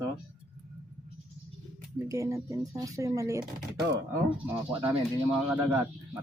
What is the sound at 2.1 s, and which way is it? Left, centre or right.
Speech, centre.